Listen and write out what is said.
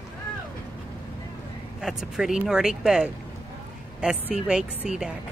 That's a pretty Nordic boat. SC Wake SeaDek.